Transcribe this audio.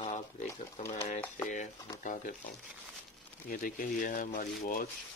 आप देख सकते हो, मैं इसे हटा देता हूँ। ये देखिए, ये है हमारी वॉच।